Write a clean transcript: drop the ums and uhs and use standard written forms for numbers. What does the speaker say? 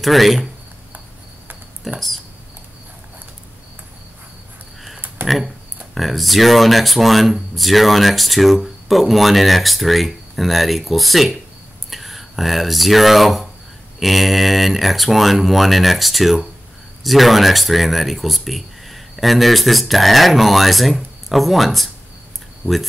3, this. Right? I have 0 in x1, 0 in x2, but 1 in x3, and that equals c. I have 0 in x1, 1 in x2, 0 in x3, and that equals b. And there's this diagonalizing of ones with